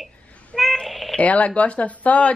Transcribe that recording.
Ela gosta só